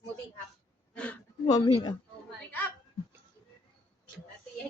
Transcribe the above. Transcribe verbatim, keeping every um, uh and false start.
Moving up. Moving up. Moving up.